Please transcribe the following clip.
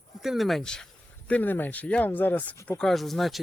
Тим не менше, я вам зараз покажу, значить.